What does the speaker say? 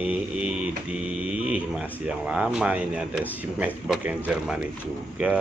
Idih, masih yang lama. Ini ada si Matchbox yang Jerman juga.